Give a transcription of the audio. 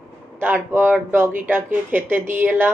তারপর ডগিটাকে খেতে দিয়ে এলাম।